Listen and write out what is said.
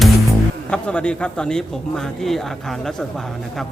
ครับสวัสดีครับตอนนี้ผมมาที่อาคารรัฐสภานะครับ